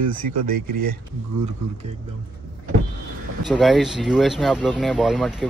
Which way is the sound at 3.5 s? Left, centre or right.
Centre.